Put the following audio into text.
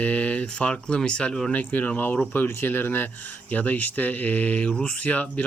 Farklı misal örnek veriyorum Avrupa ülkelerine ya da işte Rusya.